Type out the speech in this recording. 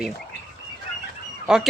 Oke.